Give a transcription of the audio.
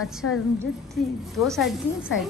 अच्छा, दो साइड, तीन साइड।